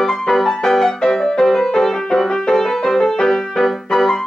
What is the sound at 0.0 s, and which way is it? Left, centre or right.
Music, centre.